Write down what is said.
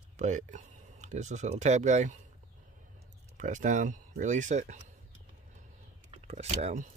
But there's this little tab guy. Press down, release it. Press down.